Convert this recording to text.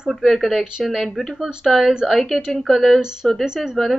Footwear collection and beautiful styles, eye-catching colors. So this is one of